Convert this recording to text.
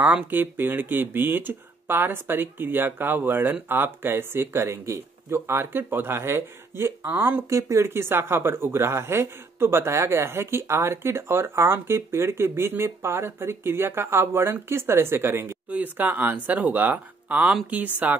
आम के पेड़ के बीच पारस्परिक क्रिया का वर्णन आप कैसे करेंगे। जो आर्किड पौधा है ये आम के पेड़ की शाखा पर उग रहा है, तो बताया गया है कि आर्किड और आम के पेड़ के बीच में पारस्परिक क्रिया का आप वर्णन किस तरह से करेंगे। तो इसका आंसर होगा आम की शाखा।